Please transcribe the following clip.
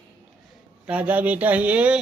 राजा बेटा ये।